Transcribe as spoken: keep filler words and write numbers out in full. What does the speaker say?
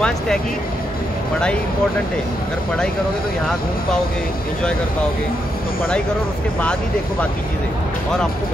शिवांश त्यागी, पढ़ाई इंपॉर्टेंट है। अगर पढ़ाई करोगे तो यहाँ घूम पाओगे, एंजॉय कर पाओगे। तो पढ़ाई करो और उसके बाद ही देखो बाकी चीज़ें और आपको।